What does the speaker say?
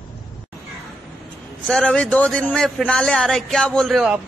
Sir अभी 2 दिन में फिनाले आ रहा है, क्या बोल रहे हो आप?